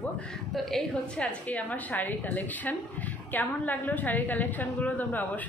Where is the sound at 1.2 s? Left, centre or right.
Centre.